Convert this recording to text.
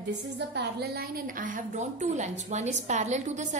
This is the parallel line and I have drawn two lines. One is parallel to the